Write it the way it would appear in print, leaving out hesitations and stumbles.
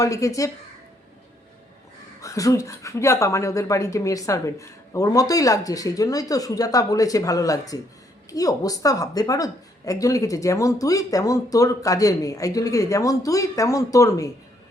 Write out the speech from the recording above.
লিখেছে সুজাতা, মানে ওদের বাড়ির যে মেয়ের সার্ভেন্ট, ওর মতোই লাগছে, সেই জন্যই তো সুজাতা বলেছে ভালো লাগছে। কি অবস্থা ভাবতে পারো? একজন লিখেছে যেমন তুই তেমন তোর কাজের মেয়ে, একজন লিখেছে যেমন তুই তেমন তোর মেয়ে।